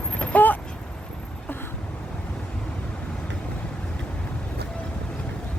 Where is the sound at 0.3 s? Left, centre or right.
Left.